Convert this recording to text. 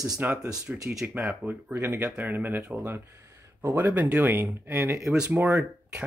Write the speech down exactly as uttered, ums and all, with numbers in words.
Is not the strategic map. We're going to get there in a minute. Hold on. But what I've been doing, and it was more